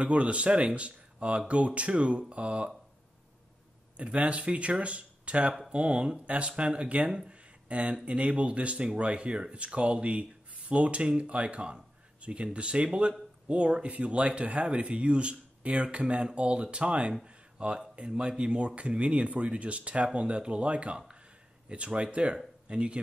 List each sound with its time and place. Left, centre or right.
0.0 s speech: right
3.9 s speech: right